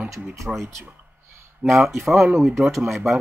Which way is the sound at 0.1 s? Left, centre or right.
Right.